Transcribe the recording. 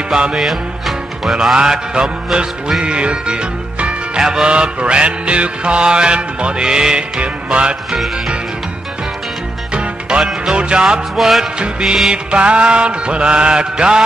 I'm in when I come this way again. Have a brand new car and money in my jeans. But no jobs were to be found when I got.